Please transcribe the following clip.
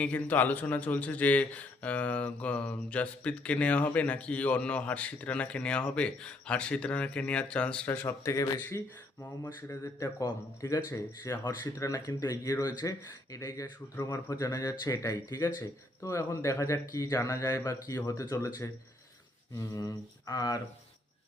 কিন্তু আলোচনা চলছে যে জসপ্রীতকে নেওয়া হবে নাকি অন্য হর্ষিত রানাকে নেওয়া হবে। হর্ষিত রানাকে নেওয়ার চান্সটা সব থেকে বেশি, মোহাম্মদ সিরাজেরটা কম, ঠিক আছে। সে হর্ষিত রানা কিন্তু এগিয়ে রয়েছে, এটাই যা সূত্র মারফত জানা যাচ্ছে এটাই, ঠিক আছে। তো এখন দেখা যাক কি জানা যায় বা কি হতে চলেছে। আর।